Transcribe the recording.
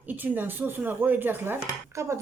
İçinden sosuna koyacaklar. Kapat.